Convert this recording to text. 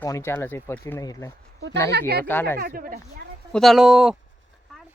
પાણી ચાલે છે, પત્યું નહીં એટલે નહીં જઈએ. હવે કાલે આવીશું. ઉતાલો.